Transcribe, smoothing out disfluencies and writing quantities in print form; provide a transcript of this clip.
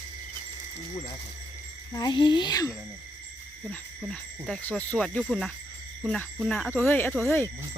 อู้หลายครับ หลายแฮง เสียแล้วเนี่ย พุ่นน่ะพุ่นน่ะแตกสวดสวดๆอยู่พุ่นน่ะพุ่นน่ะพุ่นน่ะเอาตัวเฮ้ยเอาตัวเฮ้ย